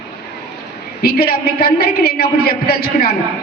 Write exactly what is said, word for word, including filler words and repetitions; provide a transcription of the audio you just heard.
ఇక్కడ మీకందరికీ నేను ఒకటి చెప్పదలుచుకున్నాను.